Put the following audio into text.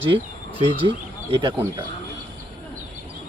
3G, এটা কোনটা?